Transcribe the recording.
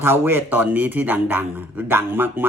ท้าวเวสตอนนี้ที่ดังๆดังม